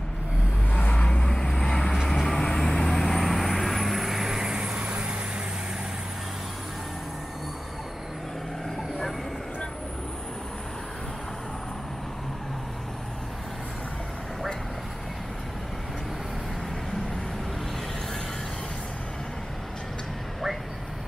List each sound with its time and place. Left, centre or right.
0.7 s vehicle: left
1.3 s vehicle: centre; by 5.1 s right